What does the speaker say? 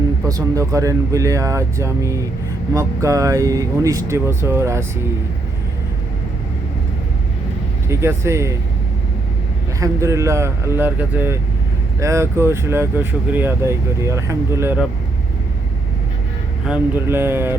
পছন্দ করেন বলে আজ আমি মক্কায় 19টি বছর আছি। ঠিক আছে, আলহামদুলিল্লাহ, আল্লাহর কাছে লাখো লাখো শুকরিয়া আদায় করি। আলহামদুলিল্লাহ রব, আলহামদুলিল্লাহ।